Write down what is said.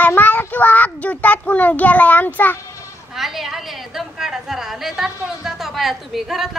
मला किंवा हात जीव टाकून गेलाय आमचा. आले आले, दम काढा जरा, लय ताटकळून जाता बाया तुम्ही घरातला.